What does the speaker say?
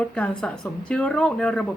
ลดการสะสมเชื้อโรคในระบบ